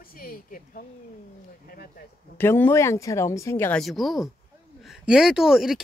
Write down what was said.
꽃이 이렇게 병을 닮았다 해서 병 모양처럼 생겨가지고 얘도 이렇게.